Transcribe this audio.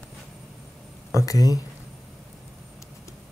Okay.